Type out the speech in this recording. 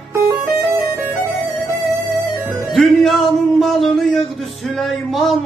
Dünyanın malını yığdı Süleyman.